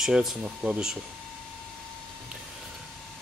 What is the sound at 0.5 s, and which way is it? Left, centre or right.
Speech, right.